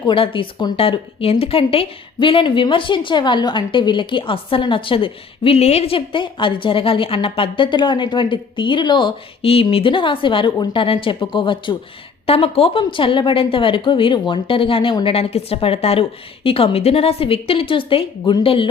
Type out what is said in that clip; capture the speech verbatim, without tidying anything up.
కూడా తీసుకుంటారు. ఎందుకంటే వీళ్ళని విమర్శించే వాళ్ళు అంటే వీళ్ళకి అస్సలు నచ్చదు. వీళ్ళు ఏది చెప్తే అది జరగాలి అన్న పద్ధతిలో అనేటువంటి తీరులో ఈ మిథున రాశి వారు ఉంటారని చెప్పుకోవచ్చు. తమ కోపం చల్లబడేంత వరకు వీరు ఒంటరిగానే ఉండడానికి ఇష్టపడతారు. ఇక మిథున రాశి వ్యక్తులు చూస్తే గుండెల్లో